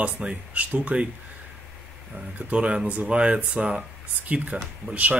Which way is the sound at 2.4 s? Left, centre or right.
Right.